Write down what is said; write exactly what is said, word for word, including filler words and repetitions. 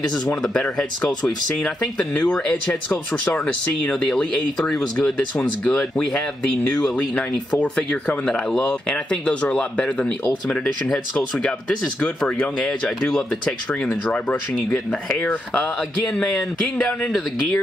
This is one of the better head sculpts we've seen. I think the newer Edge head sculpts we're starting to see, you know, the Elite eighty-three was good. This one's good. We have the new Elite ninety-four figure coming that I love, and I think those are a lot better than the Ultimate Edition head sculpts we got, but this is good for a young Edge. I do love the texturing and the dry brushing you get in the hair. Uh, again, man, getting down into the gear.